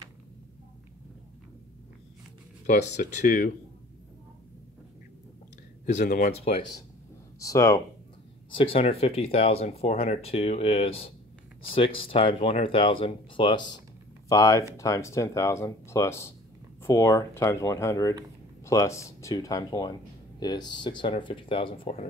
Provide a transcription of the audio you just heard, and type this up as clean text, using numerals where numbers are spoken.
Plus the 2 is in the ones place. So 650,402 is 6 times 100,000 plus 5 times 10,000 plus 4 times 100 plus 2 times 1 is 650,400.